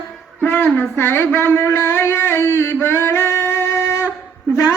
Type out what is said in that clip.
पण साहेबामुळं येई बळ.